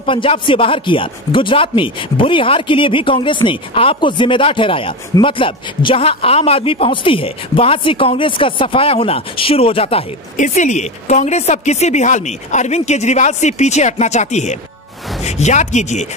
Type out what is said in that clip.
पंजाब से बाहर किया। गुजरात में बुरी हार के लिए भी कांग्रेस ने आपको जिम्मेदार ठहराया। मतलब जहां आम आदमी पहुंचती है वहां से कांग्रेस का सफाया होना शुरू हो जाता है। इसीलिए कांग्रेस अब किसी भी हाल में अरविंद केजरीवाल से पीछे हटना चाहती है। याद कीजिए,